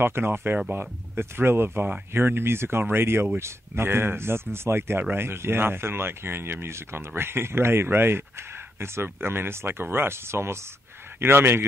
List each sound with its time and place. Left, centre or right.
0.0 s speech: right